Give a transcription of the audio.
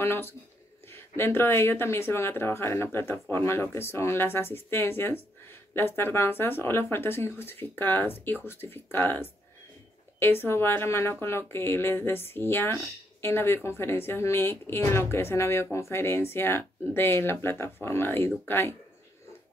Conocen. Dentro de ello también se van a trabajar en la plataforma lo que son las asistencias, las tardanzas o las faltas injustificadas y justificadas. Eso va de la mano con lo que les decía en la videoconferencia MIC y en lo que es en la videoconferencia de la plataforma de Educai.